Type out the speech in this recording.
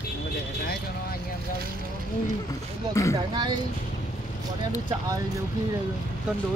Để cái cho nó anh em giao lưu nó vui. Được thì để ngay. Bọn em đi chợ nhiều khi là cân đối.